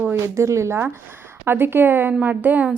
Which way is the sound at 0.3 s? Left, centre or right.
Right.